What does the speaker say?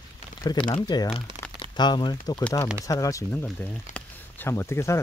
그렇게 남겨야 다음을 또 그 다음을 살아갈 수 있는 건데 참 어떻게 살아.